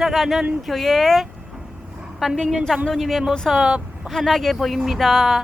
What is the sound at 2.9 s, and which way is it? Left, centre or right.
Speech, centre.